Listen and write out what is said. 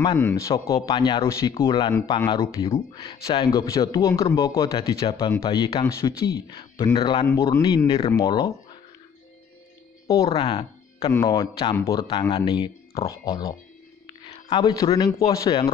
Aman saka panyarusiku lan pangaruh biru, saengga bisa tuwuh ngrembaka dadi jabang bayi kang suci, bener lan murni nirmala, ora kena campur tangane roh ala. Awit jroning kuwasa yang.